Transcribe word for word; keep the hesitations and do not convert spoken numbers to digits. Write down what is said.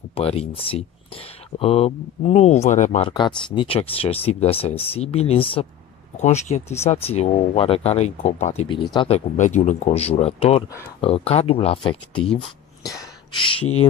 Cu părinții. Nu vă remarcați nici excesiv de sensibili, însă conștientizați o oarecare incompatibilitate cu mediul înconjurător, cadrul afectiv și